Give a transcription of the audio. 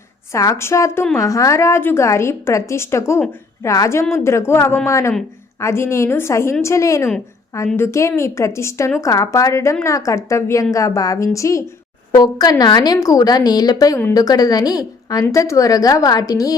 సాక్షాత్తు మహారాజు గారి ప్రతిష్టకు, రాజముద్రకు అవమానం. అది నేను సహించలేను. అందుకే మీ ప్రతిష్టను కాపాడడం నా కర్తవ్యంగా భావించి ఒక్క నాణెం కూడా నేలపై ఉండకూడదని అంత త్వరగా వాటిని.